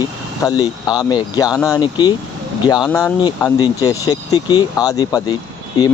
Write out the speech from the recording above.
తల్లి. ఆమె జ్ఞానానికి, జ్ఞానాన్ని అందించే శక్తికి ఆధిపతి. ఈమె.